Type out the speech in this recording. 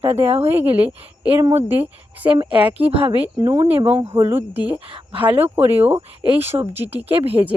দেওয়া হয়ে গেলে এর মধ্যে সেম একইভাবে নুন এবং হলুদ দিয়ে ভালো করেও এই সবজিটিকে ভেজে।